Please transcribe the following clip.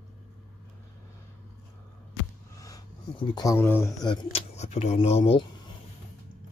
That could be clown or leopard or normal.